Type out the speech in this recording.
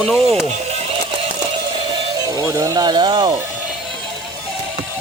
No โอ้เดินได้แล้ว